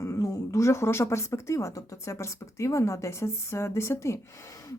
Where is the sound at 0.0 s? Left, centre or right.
Left.